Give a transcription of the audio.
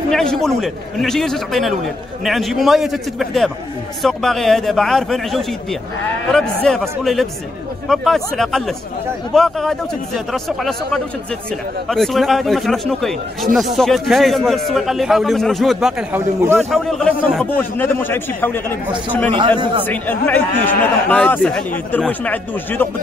منين نجيبوا الأولاد؟ النعجيه تعطينا الأولاد، منين نجيبوا ما هي تتذبح دابا، السوق باغيها دابا، عارفه نعجة وتيديها، راه بزاف ولا الا بزاف، ما بقات السلعة قلت وباقي غادا وتتزاد، راه السوق على السوق غادا وتتزاد السلعة. هاد السويقه هذه ما تعرف شنو كاين. شفنا السوق كاين ديال السويقه اللي الحولي موجود، باقي الحولي موجود. الحولي الغليظ ما مقبولش، بنادم واش غيمشي بحولي غليظ 80000 و 90000 ما عيديش، بنادم قاصح عليه، الدرويش ما عندوش جيدوق.